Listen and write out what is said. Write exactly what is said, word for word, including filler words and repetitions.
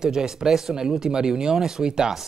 Già espresso nell'ultima riunione sui tassi.